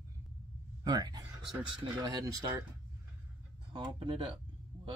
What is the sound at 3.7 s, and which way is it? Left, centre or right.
Speech, centre.